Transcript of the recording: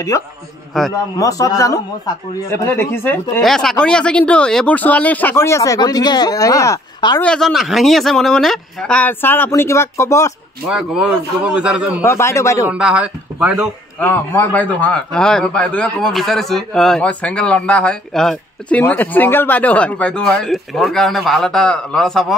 দিয়ক, মই চব জানো। এইফালে দেখিছে। চাকৰি আছে, কিন্তু এইবোৰ ছোৱালীৰ চাকৰি আছে। গতিকে এয়া আৰু এজন হাঁহি আছে মনে মনে। ছাৰ, আপুনি কিবা ক'ব? মই ক'ব বিচাৰিছো। বাইদেউ, বাইদেউ। লণ্ডা হয় বাইদেউ। মই বাইদেউ, হয়, বাইদেৱে ক'ব বিচাৰিছো, মই চিংগল লণ্ডা হয়। চিংগল বাইদেউ হয়। বাইদেউ হয়, মোৰ কাৰণে ভাল এটা ল'ৰা চাব।